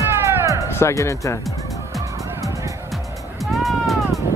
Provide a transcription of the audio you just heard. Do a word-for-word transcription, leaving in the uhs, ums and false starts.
Second and ten.